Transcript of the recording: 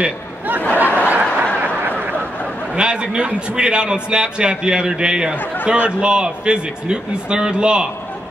And Isaac Newton tweeted out on Snapchat the other day a third law of physics, Newton's third law.